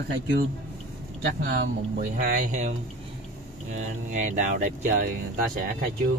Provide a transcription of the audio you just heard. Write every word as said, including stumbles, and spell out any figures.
Khai trương chắc mùng mười hai hay ngày nào đẹp trời người ta sẽ khai trương.